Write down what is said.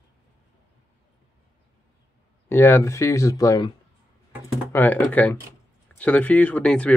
Yeah, the fuse is blown. Right, okay. So the fuse would need to be